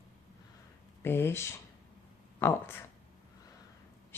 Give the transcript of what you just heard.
5, 6.